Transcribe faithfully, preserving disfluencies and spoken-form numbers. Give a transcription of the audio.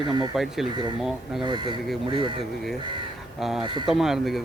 நம்ம பயிற்சி அளிக்கிறோமோ, நகம் வெட்டுறதுக்கு, முடி வெட்டுறதுக்கு, சுத்தமாக இருந்துக்கிறது.